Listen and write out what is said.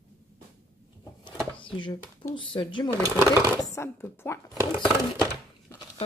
Si je pousse du mauvais côté, ça ne peut point fonctionner.